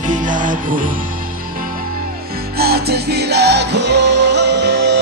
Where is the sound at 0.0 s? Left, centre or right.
Right.